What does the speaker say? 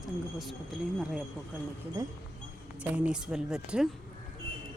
சங்கு புஷ்பத்துலேயும் நிறைய பூக்கள் நிற்குது. Chinese velvet.